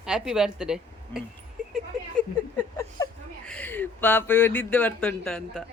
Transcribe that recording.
Happy birthday. ಪಾಪ ಇವ ನಿದ್ದೆ ಬರ್ತುಂಟ ಅಂತ.